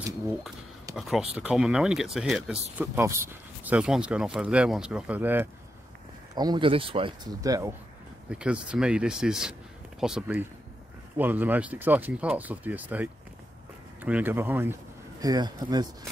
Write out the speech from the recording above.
Walk across the common. Now when you get to here, there's footpaths, so there's one's going off over there, one's going off over there. I want to go this way to the dell because to me this is possibly one of the most exciting parts of the estate. We're going to go behind here, and there's